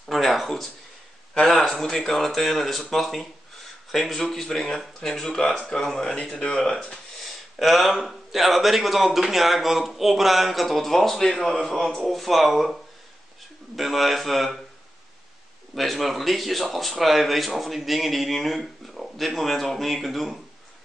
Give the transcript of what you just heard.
Maar ja, goed. Helaas, we moeten in quarantaine, dus dat mag niet. Geen bezoekjes brengen, geen bezoek laten komen en niet de deur uit. Ja, waar ben ik wat aan het doen? Ja, ik ben wat aan het opruimen, ik had wat was liggen, even aan het opvouwen. Dus ik ben nog even bezig met wat liedjes afschrijven, weet je, al van die dingen die je nu op dit moment al niet kunt doen.